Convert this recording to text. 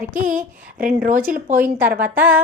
2 రోజులు పోయిన తర్వాత.